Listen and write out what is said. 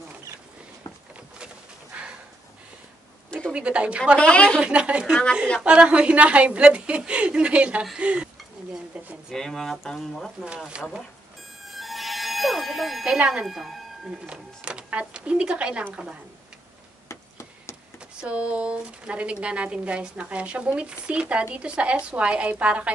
May tubig ba tayo dyan? Ate! Angati ako. Parang may na-high blood eh. Hindi lang. Hindi natetense. Kaya yung mga tanong mo kat, nakakaba. Kailangan to. At hindi ka kailangan kabahan. So, narinig nga natin guys na kaya siya bumisita dito sa SY ay para kay